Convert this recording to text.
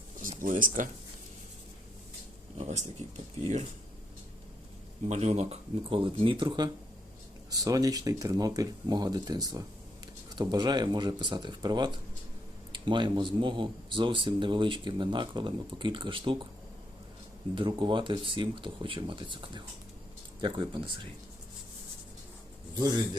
Зблизька. Ось такий папір. Малюнок Миколи Дмитруха. Сонячний Тернопіль мого дитинства. Хто бажає, може писати в приват. Маємо змогу зовсім невеличкими накладами по кілька штук друкувати всім, хто хоче мати цю книгу. Дякую, пане Сергій. Дуже.